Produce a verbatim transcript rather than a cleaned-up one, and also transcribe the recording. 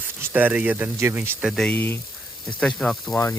cztery jeden dziewięć T D I. Jesteśmy aktualnie